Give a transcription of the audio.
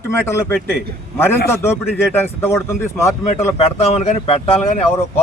మీటర్లు పెట్టి మరింత దోపిడీ చేయడానికి సిద్ధపడుతుంది. స్మార్ట్ మీటర్లు పెడతామని కానీ పెట్టాలని కానీ ఎవరు.